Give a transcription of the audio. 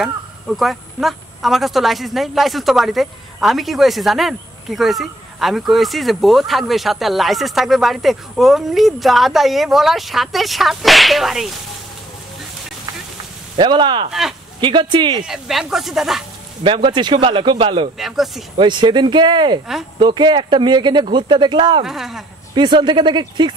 ওই কয় না আমার কাছে তো লাইসেন্স নেই, লাইসেন্স তো বাড়িতে। আমি কি কয়েছি জানেন? কি কয়েছি? আমি কয়েছি যে বউ থাকবে সাথে আর লাইসেন্স থাকবে বাড়িতে। অমনি দাদা এ বলার সাথে সাথে একেবারে। এ বলা, কি করছিস? ব্যায়াম করছি দাদা। ব্যায়াম করছিস? খুব ভালো, খুব ভালো। ব্যায়াম করছি। ওই সেদিনকে তোকে একটা মেয়েকে নিয়ে ঘুরতে দেখলাম, পিছন থেকে দেখে ঠিক।